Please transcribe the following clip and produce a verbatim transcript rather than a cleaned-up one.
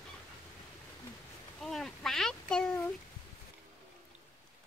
Làm bá tư.